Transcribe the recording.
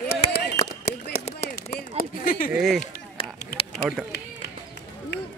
ಏ ಔಟ್.